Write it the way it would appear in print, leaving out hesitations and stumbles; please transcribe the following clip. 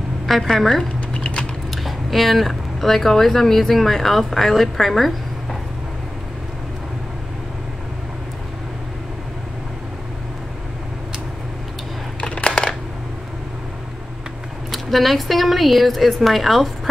Eye primer. And like always, I'm using my e.l.f. Eyelid Primer. The next thing I'm going to use is my e.l.f.